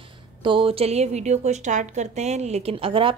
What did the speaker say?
तो चलिए वीडियो को स्टार्ट करते हैं। लेकिन अगर आप